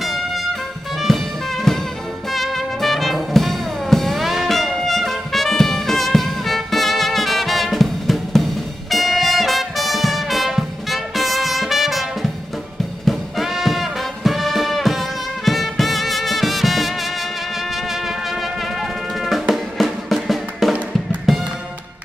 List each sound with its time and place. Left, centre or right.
0.0 s music: centre
13.0 s brass instrument: centre
18.8 s music: centre